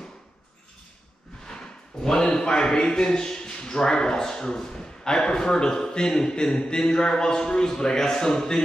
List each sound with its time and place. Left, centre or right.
2.0 s a man's voice: centre